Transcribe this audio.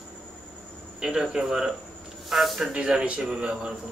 এটাকে এবার আরেকটা ডিজাইন হিসেবে ব্যবহার করব।